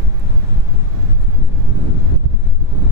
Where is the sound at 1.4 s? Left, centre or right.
Left.